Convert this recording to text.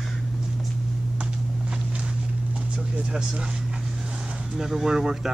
It's okay, Tessa. Never would have worked out.